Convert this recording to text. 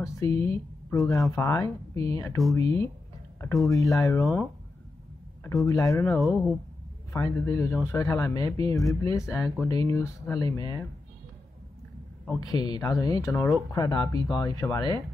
C program file ပြီးရင် Adobe Lightroom ကိုဟို file သေးသေးလို့ကျွန်တော်ဆွဲထားလိုက်မယ်။ပြီးရင် replace and continue ဆက်လိုက်မယ်။ Okay ဒါဆိုရင်ကျွန်တော်တို့ crack တာပြီးသွားပြီဖြစ်ပါတယ်။